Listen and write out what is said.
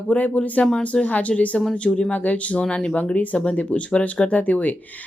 પુરાઈ પોલીસના માણસોએ હાજર ઇસમોને ચોરીમાં ગયેલ સોનાની બંગડી સંબંધે પૂછપરછ કરતા તેઓએ